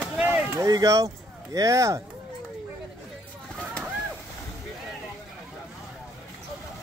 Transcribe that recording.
There you go. Yeah.